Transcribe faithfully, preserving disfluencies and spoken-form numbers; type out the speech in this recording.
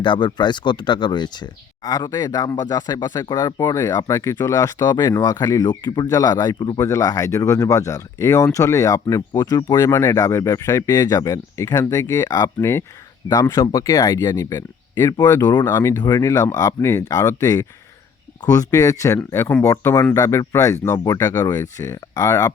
ডাবের প্রাইস কত টাকা রয়েছে। আড়তে দাম বা যাচাই বাছাই করার পরে আপনাকে চলে আসতে হবে নোয়াখালী লক্ষ্মীপুর জেলা, রায়পুর উপজেলা, হায়দরগঞ্জ বাজার। এই অঞ্চলে আপনি প্রচুর পরিমাণে ডাবের ব্যবসায়ী পেয়ে যাবেন। এখান থেকে আপনি দাম সম্পর্কে আইডিয়া নেবেন। এরপরে ধরুন আমি ধরে নিলাম আপনি আড়তে খোঁজ পেয়েছেন এখন বর্তমান ডাবের প্রাইস নব্বই টাকা রয়েছে। আর।